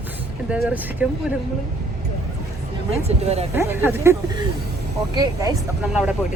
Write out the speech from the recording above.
എന്താ ദർശിക്കാൻ പോലെ നമ്മള്. വിളിച്ചിട്ട് വരാം. ഓക്കെ ഗൈസ്, അപ്പം നമ്മൾ അവിടെ പോയിട്ട്.